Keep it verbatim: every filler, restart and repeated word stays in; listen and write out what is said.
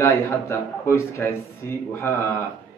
Ilaa iyo hadda qoyskaasi waxaa.